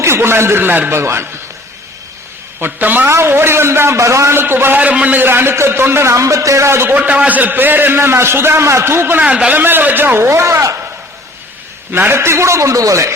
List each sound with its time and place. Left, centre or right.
0.0 s a man's voice: right
0.9 s a man's voice: right
2.6 s speech: right
3.1 s a man's voice: right
6.9 s a man's voice: right
9.2 s speech: centre
10.2 s a man's voice: right
11.9 s a man's voice: right